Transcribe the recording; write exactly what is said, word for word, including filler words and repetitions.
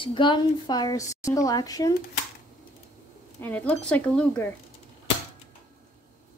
Gun fires single action, and it looks like a Luger.